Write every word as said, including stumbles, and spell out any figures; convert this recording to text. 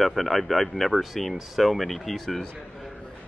And I've, I've never seen so many pieces.